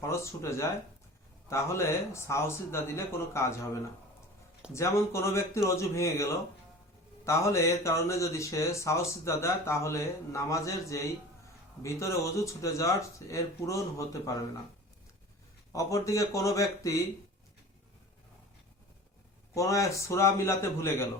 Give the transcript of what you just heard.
ফরজ ছুটে যায়, তাহলে সাহু সিজদা দিলে কোনো কাজ হবে না। যেমন কোনো ব্যক্তির অজু ভেঙে গেল, তাহলে এর কারণে যদি সে সাহু সিজদা দেয়, তাহলে নামাজের যেই ভিতরে অজু ছুটে যাওয়ার এর পূরণ হতে পারবে না। অপরদিকে কোনো ব্যক্তি কোনো এক সূরা মিলাতে ভুলে গেল।